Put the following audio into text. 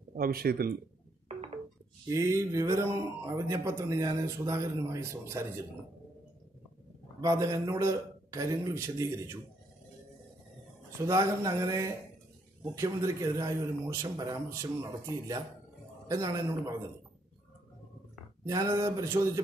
ആ വിഷയത്തിൽ? ഈ വിവരം അറിഞ്ഞപ്പോൾ തന്നെ ഞാൻ സുധാകരനുമായി സംസാരിച്ചിരുന്നു. അപ്പോൾ അദ്ദേഹം എന്നോട് കാര്യങ്ങൾ വിശദീകരിച്ചു. സുധാകരൻ അങ്ങനെ മുഖ്യമന്ത്രിക്കെതിരായ ഒരു മോശം പരാമർശം നടത്തിയില്ല എന്നാണ് എന്നോട് പറഞ്ഞത്. ഞാനത് പരിശോധിച്ച്.